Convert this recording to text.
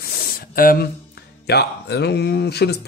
Ja, ein schönes